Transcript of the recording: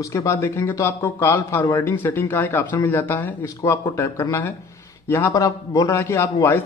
उसके बाद देखेंगे तो आपको call forwarding setting का एक ऑप्शन मिल जाता है, इसको आपको टैप करना है। यहाँ पर आप बोल रहा है कि आप वॉइस